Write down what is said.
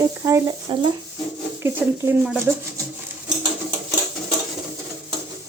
ಕಾಯಿಲೆ ಅಲ್ಲ kitchen clean ಮಾಡೋದು.